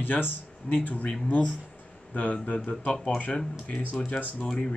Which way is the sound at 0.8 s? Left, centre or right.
Left.